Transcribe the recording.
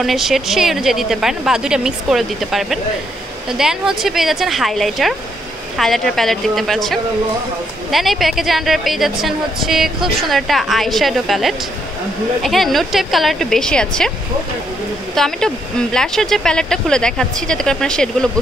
ধরনের শেড সেই অনুযায়ী দিতে পারেন বা দুইটা মিক্স করে দিতে পারবেন। তো দেন হচ্ছে পেয়ে যাচ্ছেন হাইলাইটার প্যালেট দেখতে পাচ্ছেন। দেন এই প্যাকেজের আন্ডারে পেয়ে যাচ্ছেন হচ্ছে খুব সুন্দর একটা আইশ্যাডো প্যালেট। এখানে note type colour একটু বেশি আছে। তো আমি একটু ব্লাশের যে প্যালেটটা খুলে দেখাচ্ছি যাতে করে আপনার শেডগুলো।